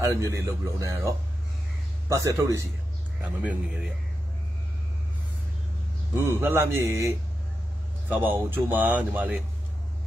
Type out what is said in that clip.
အဲ့လိုမျိုးလေးလုပ်ပြီးတော့ဦးနိုင်ကတော့ပတ်ဆက်ထုတ်လို့ရှိတယ်။ဒါမမေငယ်ငယ်လေးကလှလှမြေစားပါအောင်ချိုးမညီမလေး။